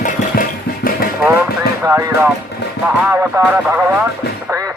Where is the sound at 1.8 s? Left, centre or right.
Right.